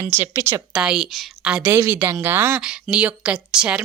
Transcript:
అని చెప్పి చెప్తాయి. అదేవిధంగా నీ యొక్క చర్మం.